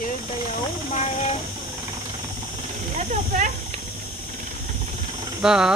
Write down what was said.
Bij jou, maar let op hè. Wat?